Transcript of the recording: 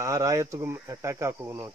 ಆ ರಾಯತ್ಗೂ ಅಟ್ಯಾಕ್ ಹಾಕುನು.